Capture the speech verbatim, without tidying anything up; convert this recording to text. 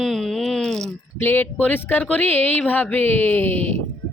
Plate পরিষ্কার করি এইভাবে।